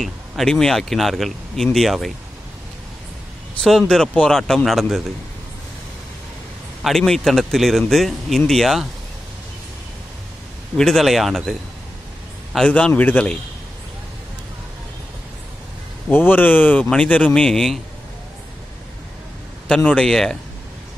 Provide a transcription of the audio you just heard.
அடிமையாக்கினார்கள் இந்தியாவை. சுதந்திர போராட்டம் நடந்தது. அடிமைத்தனத்திலிருந்து இந்தியா விடுதலையானது. அதுதான் விடுதலை. ஒவ்வொரு மனிதருமே தன்னுடைய